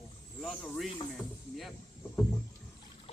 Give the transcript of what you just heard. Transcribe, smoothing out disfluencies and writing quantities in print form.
A lot of rain, man. Yep.